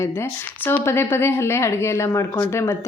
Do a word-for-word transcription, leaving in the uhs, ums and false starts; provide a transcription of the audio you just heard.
ಇದ್ದೆ. ಸೊ ಪದೇ ಪದೇ ಅಲ್ಲೇ ಅಡುಗೆ ಎಲ್ಲ ಮಾಡಿಕೊಂಡ್ರೆ ಮತ್ತೆ.